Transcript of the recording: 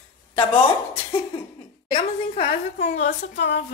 Tá bom? Chegamos em casa com louça pra lavar.